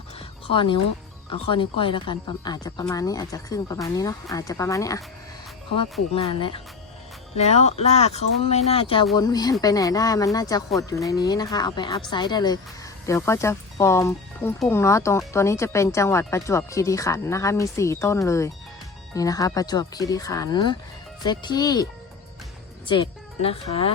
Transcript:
ข้อนิ้วเอาข้อนิ้วก้อยแล้วกันอาจจะประมาณนี้อาจจะครึ่งประมาณนี้เนาะอาจจะประมาณนี้อะ เพราะว่าปลูกนานแล้ว แล้วรากเขาไม่น่าจะวนเวียนไปไหนได้ มันน่าจะขดอยู่ในนี้นะคะ เอาไป up size ได้เลย เดี๋ยวก็จะฟอร์มพุ่งๆเนาะตัวนี้จะเป็นจังหวัดประจวบคีรีขันธ์นะคะ มี 4 ต้นเลย นี่นะคะ ประจวบคีรีขันธ์เซตที่ 7 นะคะ